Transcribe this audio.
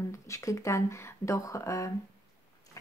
Ich kriege dann doch